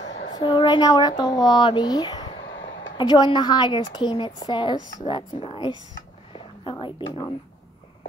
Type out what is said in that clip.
So right now we're at the lobby. I joined the Hiders team, it says. So that's nice. I like being on.